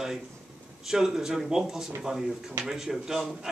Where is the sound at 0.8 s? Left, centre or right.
Centre.